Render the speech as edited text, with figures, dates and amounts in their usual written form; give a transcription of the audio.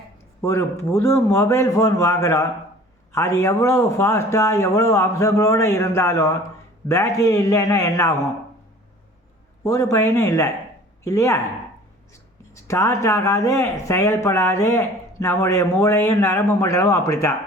ஒரு புது mobile phone வாங்குகிறோம். அது எவ்வளோ ஃபாஸ்ட்டாக எவ்வளோ அம்சங்களோடு இருந்தாலும் பேட்டரி இல்லைன்னா என்னாகும்? ஒரு பயனும் இல்லை, இல்லையா? ஸ்டார்ட் ஆகாது, செயல்படாது. நம்முடைய மூளையும் நரம்பு மண்டலமும் அப்படித்தான்.